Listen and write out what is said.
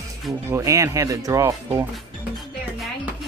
Well, Ann had to draw for. There, now you can.